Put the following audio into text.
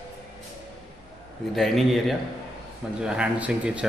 ఇది dining area, మంచిగా hand sync ఇచ్చారు.